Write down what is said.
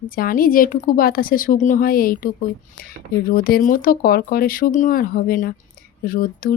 জানি যেটুকু বাতাসে শুকনো হয় এইটুকুই, রোদের মতো কড়কড়ে শুকনো আর হবে না। রোদ্দুর।